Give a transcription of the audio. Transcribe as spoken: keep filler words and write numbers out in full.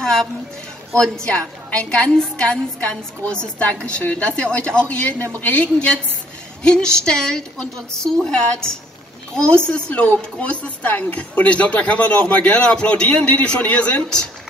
Haben. Und ja, ein ganz, ganz, ganz großes Dankeschön, dass ihr euch auch hier in dem Regen jetzt hinstellt und uns zuhört. Großes Lob, großes Dank. Und ich glaube, da kann man auch mal gerne applaudieren, die, die schon hier sind.